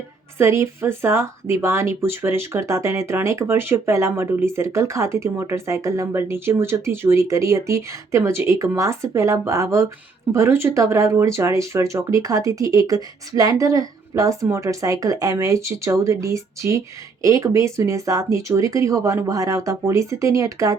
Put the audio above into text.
શરીફ શાહ દિવાની પૂછપરછ કરતા તેણે ત્રણેક વર્ષ પહેલા મઢુલી સર્કલ ખાતેથી મોટરસાયકલ નંબર નીચે મુજબથી ચોરી કરી હતી. તેમજ એક માસ પહેલા ભરૂચ તવરા રોડ ઝાડેશ્વર ચોકડી ખાતેથી એક Splendor plus motorcycle MH 14 DG 1207ની ચોરી કરી હોવાનું બહાર આવતા પોલીસે તેની અટકાયત.